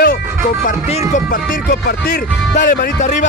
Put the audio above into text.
Compartir, compartir, compartir. Dale manita arriba.